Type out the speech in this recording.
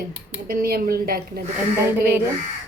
അപ്പം ഇന്ന് നമ്മൾ ഉണ്ടാക്കുന്നത് എന്താ അതിന്റെ പേര്?